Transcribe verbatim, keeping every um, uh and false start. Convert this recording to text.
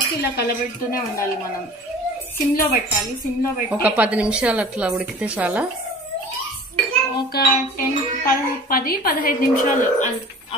ఇలా కలబెడుతూనే ఉండాలి మనం. సిమ్లో పెట్టాలి. సిమ్లో పెట్టి ఒక పది నిమిషాలు అట్లా ఉడికితే చాలా. ఒక టెన్ పది పది పదహైదు నిమిషాలు.